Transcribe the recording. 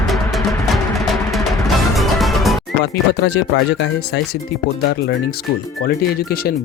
बातमीपत्राचे प्रायोजक आहे Sai Siddhi Poddar learning school, quality education.